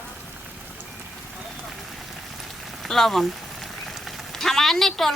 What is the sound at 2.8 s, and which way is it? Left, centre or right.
Rain on surface, centre.